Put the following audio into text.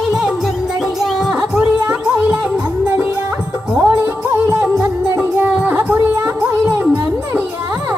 ನನ್ನಡಿಯ, ಕುರಿಯ ಕೊಯ್ಲೆ ನನ್ನಡಿಯ, ಕೋಳಿ ಕೊಯ್ಲೆ ನನ್ನಡಿಯ, ಕುರಿಯ ಕೊಯ್ಲೆ ನನ್ನಡಿಯ.